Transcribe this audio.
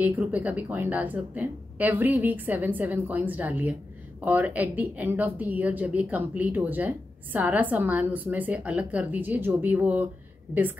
1 रुपये का भी कॉइन डाल सकते हैं। Every week 7 7 coins डालिए और at the end of the year जब ये कंप्लीट हो जाए, सारा सामान उसमें से अलग कर दीजिए, जो भी वो डिस्कार्ड।